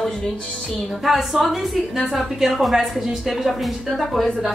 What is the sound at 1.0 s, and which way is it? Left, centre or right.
A woman's voice, centre.